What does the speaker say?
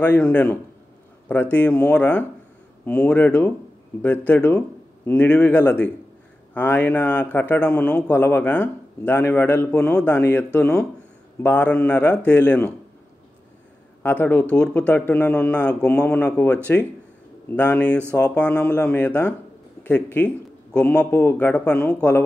ఉండెను. ప్రతి మూర మూరెడు బెత్తెడు నిడివిగలది. ఆయన కట్టడమును కొలవగా దాని వెడల్పును దాని ఎత్తును బారన్నర తేలెను. అతడు తూర్పు తట్టుననున్న గుమ్మమునకు వచ్చి దాని సోపానముల మీద కెక్కి గుమ్మపు గడపను కొలవ.